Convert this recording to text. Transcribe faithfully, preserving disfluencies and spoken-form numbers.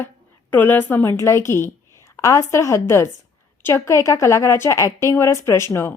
ट्रोलर्सनं म्हटलंय की आज तर हद्दच, चक्क एका कलाकाराच्या ॲक्टिंगवरच प्रश्न.